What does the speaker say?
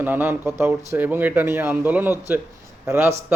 নানান কথা উঠছে এবং এটা নিয়ে আন্দোলন হচ্ছে। রাস্তা।